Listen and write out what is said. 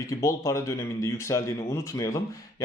Ki bol para döneminde yükseldiğini unutmayalım.